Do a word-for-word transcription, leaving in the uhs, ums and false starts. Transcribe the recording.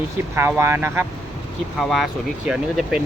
คลิปพาวานะครับคลิปพาวาส่วนเขียวนี่ก็จะเป็น